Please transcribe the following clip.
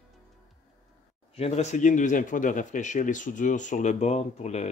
Je viens de réessayer une deuxième fois de rafraîchir les soudures sur le board pour